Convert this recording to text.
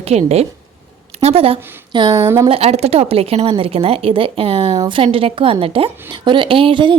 ഉണ്ട്. അപ്പോൾ അതാ നമ്മൾ അടുത്ത ടോപ്പിലേക്കാണ് വന്നിരിക്കുന്നത്. ഇത് ഫ്രണ്ട് നെക്ക് വന്നിട്ട് ഒരു 7.5.